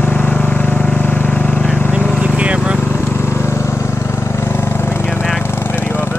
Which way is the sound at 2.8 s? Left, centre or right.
Left.